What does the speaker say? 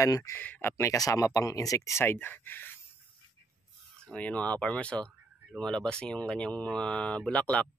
At may kasama pang insecticide. So ayan mga farmers, oh, lumalabas yung kanyang mga bulaklak.